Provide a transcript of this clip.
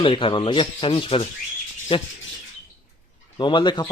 Hayvanlar gel. Kendin çık hadi. Gel. Normalde kafa.